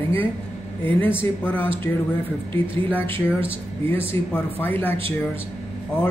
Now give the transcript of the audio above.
NSE पर आज trade हुए 53 लाख शेयर्स, BSE पर 5 लाख शेयर्स।